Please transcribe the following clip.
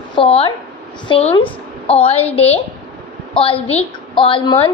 For, since, all day, all week, all month.